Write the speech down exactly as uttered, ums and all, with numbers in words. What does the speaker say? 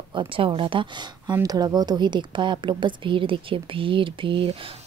अच्छा हो रहा था, हम थोड़ा बहुत वही देख पाए। आप लोग बस भीड़ देखिए, भीड़ भीड़।